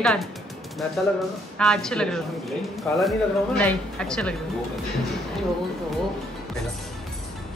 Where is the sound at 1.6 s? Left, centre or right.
Centre.